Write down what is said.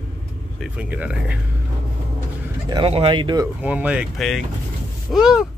See if we can get out of here. Yeah, I don't know how you do it with one leg, Peg. Woo!